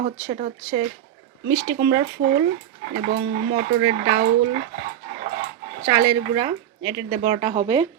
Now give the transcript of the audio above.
হচ্ছে এটা হচ্ছে মিষ্টি কুমড়ার ফুল এবং মটরের ডাউল, চালের গুঁড়া, এটার দিয়ে বড়াটা হবে।